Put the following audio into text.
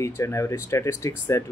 Each and every statistics that